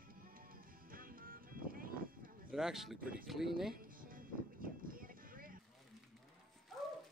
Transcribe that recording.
They're actually pretty clean, eh?